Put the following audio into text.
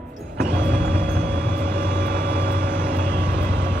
(no speech)